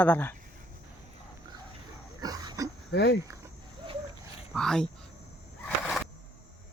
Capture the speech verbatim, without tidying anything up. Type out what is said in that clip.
দাঁড়া। এই। ভাই।